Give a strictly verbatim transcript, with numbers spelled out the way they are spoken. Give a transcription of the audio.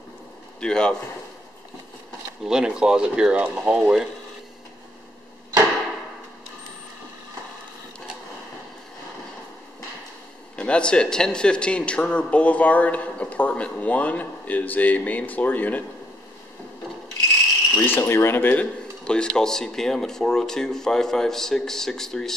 Do have the linen closet here out in the hallway. And that's it. ten fifteen Turner Boulevard, apartment one is a main floor unit. Recently renovated. Please call C P M at four oh two, five five six, six three